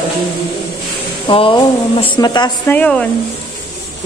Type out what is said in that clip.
Oo, mas mataas na yon.